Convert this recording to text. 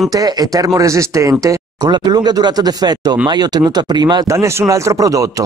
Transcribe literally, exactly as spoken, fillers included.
E termoresistente, con la più lunga durata d'effetto mai ottenuta prima da nessun altro prodotto.